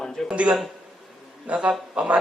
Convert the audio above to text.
เดือนนะครับประมาณ